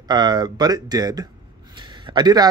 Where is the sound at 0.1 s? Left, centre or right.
Centre.